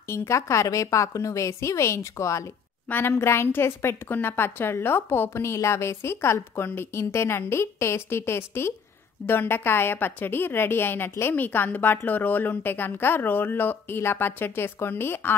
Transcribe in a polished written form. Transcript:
ఇంకా కరివేపాకును వేసి వేయించుకోవాలి. మనం గ్రైండ్ చేసి పెట్టుకున్న పచ్చడిలో పోపుని ఇలా వేసి కలుపుకోండి. ఇంతేనండి, టేస్టీ టేస్టీ దొండకాయ పచ్చడి రెడీ అయినట్లే. మీకు అందుబాటులో రోల్ ఉంటే కనుక రోల్లో ఇలా పచ్చడి చేసుకోండి.